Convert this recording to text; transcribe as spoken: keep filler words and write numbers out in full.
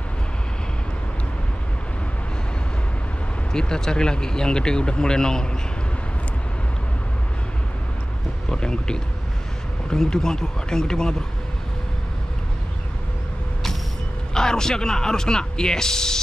Kita cari lagi, yang gede udah mulai nongol nih. Uh, ada yang gede itu. Ada yang gede banget bro, ada yang gede banget bro. Harusnya kena, harus kena. Yes.